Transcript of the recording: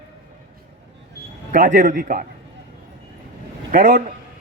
কাজের অধিকার। কারণ